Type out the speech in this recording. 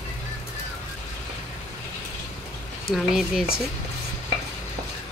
নামিয়ে দিয়েছি।